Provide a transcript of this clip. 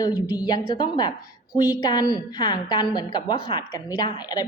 อยู่ดียังจะต้องแบบคุยกันห่างกันเหมือนกับว่าขาดกันไม่ได้อะไร